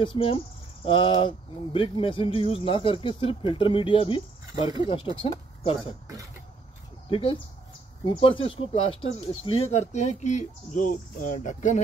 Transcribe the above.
इसमें हम brick masonry use ना करके सिर्फ फिल्टर मीडिया भी भर के कंस्ट्रक्शन कर सकते हैं। ठीक है, ऊपर से इसको प्लास्टर इसलिए करते हैं कि जो ढक्कन है।